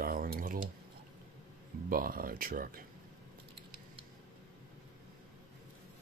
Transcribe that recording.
Darling little Baja truck.